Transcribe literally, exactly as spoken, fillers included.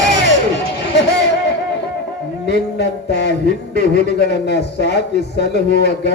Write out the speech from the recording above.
ನಿನ್ನಂತ ಹಿಂಡು ಹುಲಿಗಳನ್ನ ಸಾಕಿ ಸಲಹುವ.